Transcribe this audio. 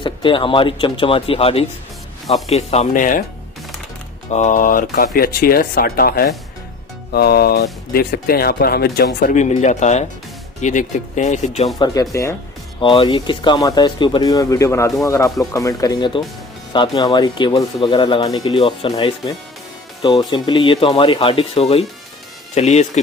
सकते हैं हमारी चमचमाती हार्ड डिस्क आपके सामने है और काफ़ी अच्छी है, साटा है। और देख सकते हैं यहाँ पर हमें जम्फर भी मिल जाता है, ये देख सकते हैं, इसे जम्फर कहते हैं। और ये किस काम आता है इसके ऊपर भी मैं वीडियो बना दूंगा अगर आप लोग कमेंट करेंगे तो। साथ में हमारी केबल्स वगैरह लगाने के लिए ऑप्शन है इसमें। तो सिंपली ये तो हमारी हार्ड डिस्क हो गई। चलिए इसके।